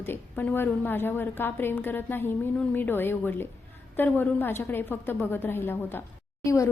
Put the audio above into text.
होते, पण वरुण माझ्यावर का प्रेम करत नाही म्हणून मी डोळे उघडले तर वरुण माझ्याकडे फक्त बघत राहिला होता. मी वरुण.